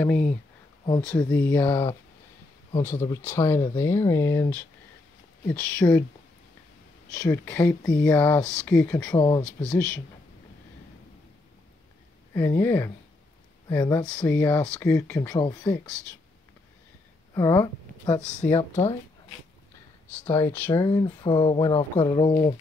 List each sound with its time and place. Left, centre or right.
1.0 s speech: centre
7.2 s speech: centre
9.6 s speech: centre
12.4 s speech: centre
17.3 s a sound: centre
18.6 s speech: left
20.1 s speech: centre